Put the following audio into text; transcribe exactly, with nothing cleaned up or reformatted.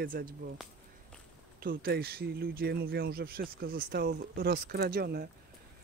Zwiedzać, bo tutejsi ludzie mówią, że wszystko zostało rozkradzione.